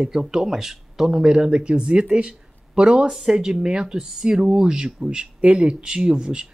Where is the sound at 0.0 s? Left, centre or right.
Centre.